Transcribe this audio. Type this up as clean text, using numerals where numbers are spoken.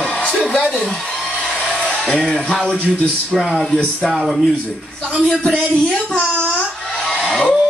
She ready. And how would you describe your style of music? So I'm here for that hip hop.